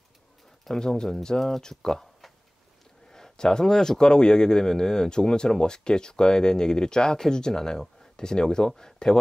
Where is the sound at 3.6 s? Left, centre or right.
Centre.